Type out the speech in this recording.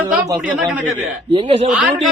என்ன கணக்கு? எங்க சார் டியூட்டி?